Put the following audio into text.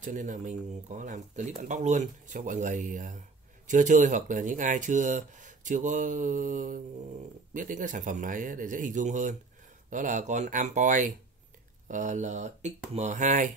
Cho nên là mình có làm clip unbox luôn cho mọi người chưa chơi hoặc là những ai chưa chưa có biết đến cái sản phẩm này để dễ hình dung hơn. Đó là con Ampoi LXM2.